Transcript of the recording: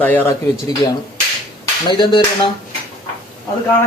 തയ്യാറാക്കി വെച്ചിരിക്കുകയാണ്. അണ്ണാ, ഇതെന്ത് കറിയാ? അത്.